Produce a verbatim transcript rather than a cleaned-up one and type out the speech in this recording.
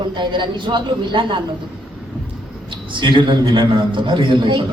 ಇದ್ದೀರಾ, ನಿಜವಾಗ್ಲೂ ವಿಲನ್ ಅನ್ನೋದು? ಸೀರಿಯಲ್ ಅಲ್ಲಿ ವಿಲನ್ ಅಂತಲ್ಲ, ರಿಯಲ್ ಲೈಫ್.